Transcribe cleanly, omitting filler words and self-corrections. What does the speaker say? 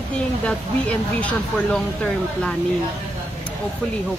Thing that we envision for long-term planning. Hopefully.